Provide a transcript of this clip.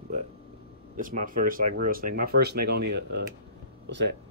But this is my first like real snake. My first snake only what's that?